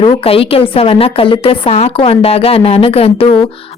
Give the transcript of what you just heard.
ಕೈ ಕೆಲಸವನ್ನ ಕಲಿತ್ರೆ ಸಾಕು ಅಂದಾಗ ನನಗಂತೂ.